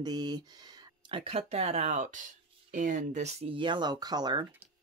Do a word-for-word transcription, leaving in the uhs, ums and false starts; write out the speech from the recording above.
The I cut that out in this yellow color.